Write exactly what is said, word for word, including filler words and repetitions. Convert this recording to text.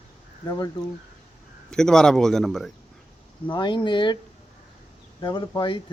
Double two. فیر دوبارہ بول دیو number. Nine eight double five.